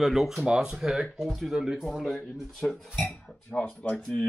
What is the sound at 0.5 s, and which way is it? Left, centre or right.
Speech, centre.